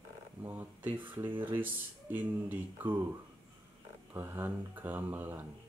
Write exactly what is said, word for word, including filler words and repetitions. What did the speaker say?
Motif liris indigo, bahan gamelan.